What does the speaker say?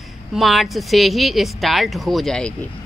मार्च से ही स्टार्ट हो जाएगी।